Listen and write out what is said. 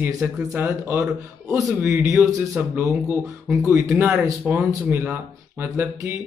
शीर्षक के साथ, और उस वीडियो से सब लोगों को उनको इतना रिस्पॉन्स मिला, मतलब कि।